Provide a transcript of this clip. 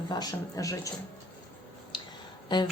Waszym życiu.